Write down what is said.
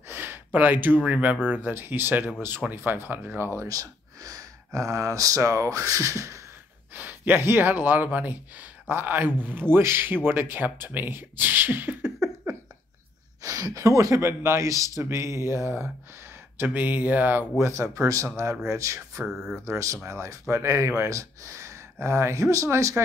But I do remember that he said it was $2,500. So, yeah, he had a lot of money. I wish he would have kept me. It would have been nice to be with a person that rich for the rest of my life. But anyways, he was a nice guy.